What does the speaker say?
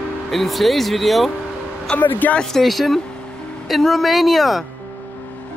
And in today's video, I'm at a gas station in Romania.